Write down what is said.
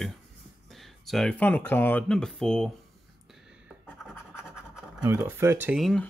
So final card, number 4. And we've got 13.